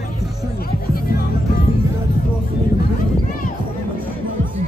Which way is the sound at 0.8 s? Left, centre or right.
Left.